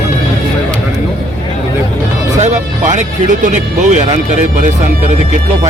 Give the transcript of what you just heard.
જીતુભાઈ વાઘાણીનો હૃદયપૂર્વક આભાર. સાહેબ, આ પાણી ખેડૂતોને બહુ હેરાન કરે, પરેશાન કરે છે. કેટલો?